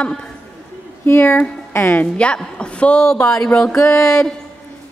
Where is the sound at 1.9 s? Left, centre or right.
Left.